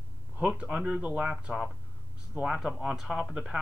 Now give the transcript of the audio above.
Hooked under the laptop, so the laptop on top of the